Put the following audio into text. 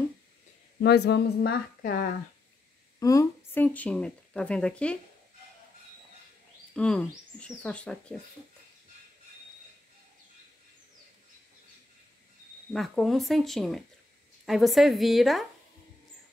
Nós vamos marcar 1 centímetro, tá vendo aqui? Deixa eu afastar aqui a fita. Marcou 1 centímetro. Aí, você vira.